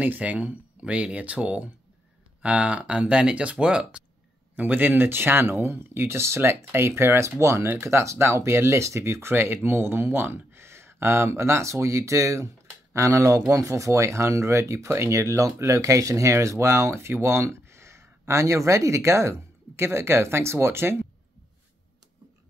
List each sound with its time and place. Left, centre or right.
0.0 s speech: right
4.6 s speech: right